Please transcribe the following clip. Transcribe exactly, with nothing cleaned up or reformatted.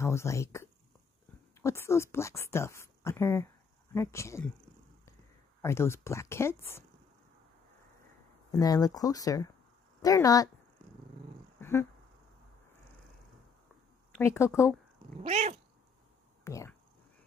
I was like, what's those black stuff on her, on her chin? Are those blackheads? And then I look closer. They're not. Right, Coco? Yeah.